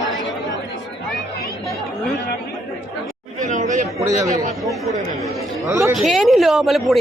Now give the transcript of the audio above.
পড়ে যাবে। পুরো খেয়ে নিল বলে পড়ে।